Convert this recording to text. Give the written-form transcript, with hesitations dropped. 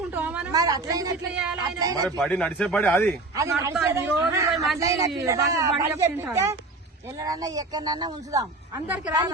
మరి అట్లయినా మరి బడి నడిచే బడి అది. అది నడిచేది. రోజు 20 మంది అట్లయినా పిల్లల బడి బడి చెప్తితే ఎన్నడన్నా ఎక్కడన్నా ఉంచుదాం. అందరికి.